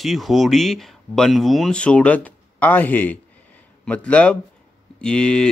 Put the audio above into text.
होडी बनवून सोडत आहे। मतलब ये।